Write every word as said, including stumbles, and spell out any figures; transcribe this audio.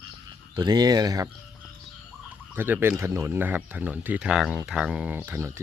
ตัวนี้นะครับ ก็จะเป็นถนนนะครับ ถนนที่ทางทางถนนที่